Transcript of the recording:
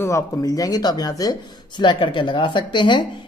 वो आपको मिल जाएंगी, तो आप यहाँ से सिलेक्ट करके लगा सकते हैं।